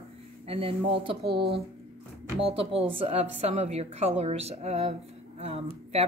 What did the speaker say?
And then multiples of some of your colors of fabric.